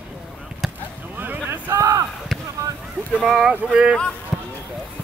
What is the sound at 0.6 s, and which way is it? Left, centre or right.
Basketball bounce, centre.